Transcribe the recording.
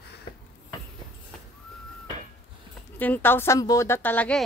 10,000 Buddha talaga eh.